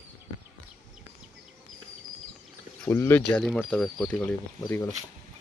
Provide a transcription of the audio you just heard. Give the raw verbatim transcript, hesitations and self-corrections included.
Full ಜಾಲಿ ಮಾಡ್ತವೆ ಕೋತಿಗಳು ಇವು, ಮರಿಗಳು.